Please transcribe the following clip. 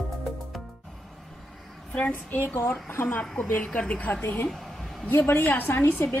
Friends, एक और हम आपको बेल कर दिखाते हैं। ये बड़ी आसानी से बेल।